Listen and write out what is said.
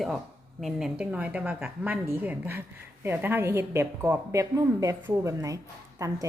ออกแน่นๆจักหน่อยแต่ว่าก็มันดีคือกันค่ะแล้วแต่เราอยากเฮ็ดแบบกรอบแบบนุ่มแบบฟูแบบไหนตามใจ